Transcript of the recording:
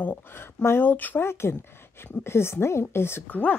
My old dragon. His name is Grukk.